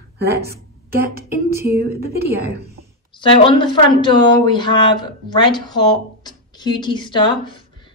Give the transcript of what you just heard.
Let's get into the video. So on the front door we have red hot cutie stuff.